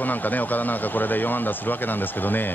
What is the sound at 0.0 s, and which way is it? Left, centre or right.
Speech, left.